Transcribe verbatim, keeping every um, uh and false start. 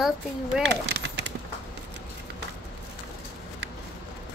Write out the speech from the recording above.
Healthy Rex.